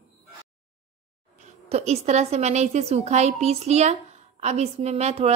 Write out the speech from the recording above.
तो इस तरह से मैंने इसे सूखा ही पीस लिया। अब इसमें मैं थोड़ा